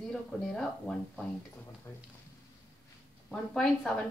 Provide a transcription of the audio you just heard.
0க்கு நேராக 1 point 1.7.